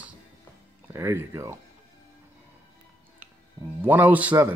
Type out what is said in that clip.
There you go. 107.